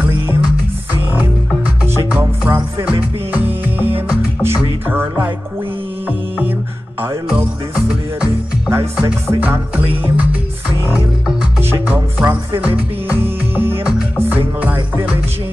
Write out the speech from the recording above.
Clean, seen. She come from Philippines. Treat her like queen. I love this lady, nice, sexy and clean. Seen. She come from Philippines. Sing like Billie Jean.